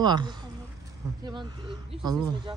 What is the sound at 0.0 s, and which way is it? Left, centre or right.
Speech, centre.